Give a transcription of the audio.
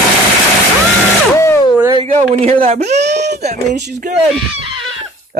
Whoa, there you go. When you hear that, that means she's good.